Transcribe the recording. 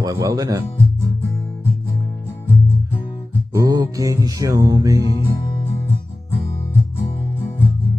Went well, didn't it? Oh, can you show me?